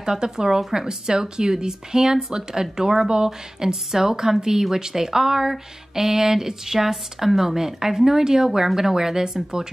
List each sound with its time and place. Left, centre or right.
0.0 s speech: right
0.8 s speech: right